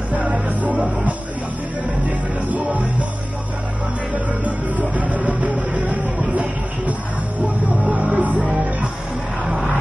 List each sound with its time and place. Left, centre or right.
0.1 s music: right
4.7 s music: right